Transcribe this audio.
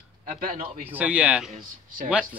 I better not be who I think it is. Seriously.